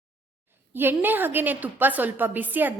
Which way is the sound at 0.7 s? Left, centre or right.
Right.